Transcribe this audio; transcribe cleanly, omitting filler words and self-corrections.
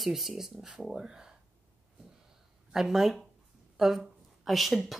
To season 4. I should.